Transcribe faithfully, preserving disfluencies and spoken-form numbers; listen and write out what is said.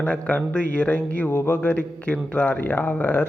கண்டு இரங்கி உபகரிக்கின்றார் யாவர்?